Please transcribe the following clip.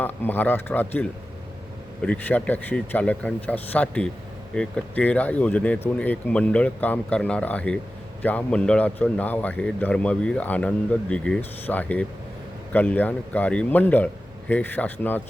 महाराष्ट्रातील rickshaw taxi चालकांच्यासाठी एक 13 योजनेतून एक मंडळ काम करणार आहे. त्या मंडळाचं नाव आहे धर्मवीर आनंद दिघे साहेब कल्याणकारी मंडळ. हे शासनाचं.